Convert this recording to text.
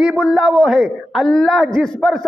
हबीबुल्लाह वो है, अल्लाह जिस पर।